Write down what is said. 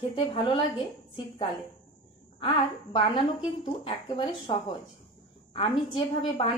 খেতে ভালো লাগে শীতকালে, আর বানানো কিন্তু একেবারে সহজ। আমি যেভাবে।